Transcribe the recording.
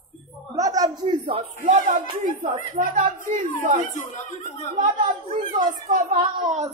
Blood of Jesus, blood of Jesus, blood of Jesus. Blood of Jesus cover us.